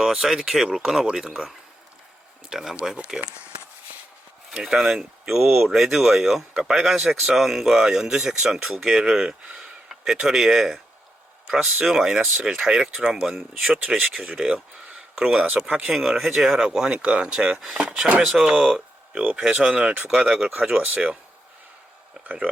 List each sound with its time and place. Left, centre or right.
0.0 s speech: centre
2.5 s speech: centre
4.8 s speech: centre
15.4 s speech: right
16.0 s speech: centre
18.4 s speech: centre
20.1 s speech: centre
22.2 s a sound: right